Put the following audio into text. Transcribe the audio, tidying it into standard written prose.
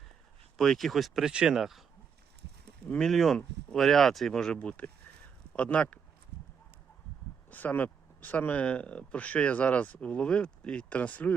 По якихось причинах. Мільйон варіацій може бути. Однак саме про що я зараз вловив і транслюю.